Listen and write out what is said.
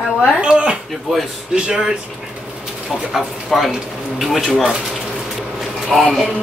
My what? Your voice. Dessert. Okay, I'm fine. Do what you want.